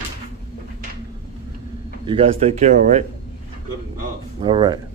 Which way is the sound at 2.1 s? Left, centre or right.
Right.